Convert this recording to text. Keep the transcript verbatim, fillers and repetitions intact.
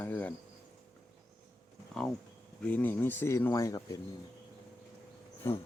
เอื้อน เอาหวีนี่มีสี่หน่วยก็เป็น ฮึ